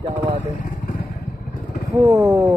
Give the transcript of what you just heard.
क्या बात है। ओ।